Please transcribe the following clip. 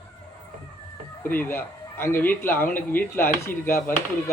புரியுதா? அங்கே வீட்டில் அவனுக்கு வீட்டில் அரிசி இருக்கா, பருப்பு இருக்கா?